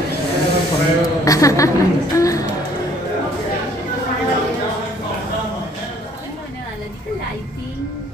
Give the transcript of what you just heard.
होने वाला, देखो लाइटिंग।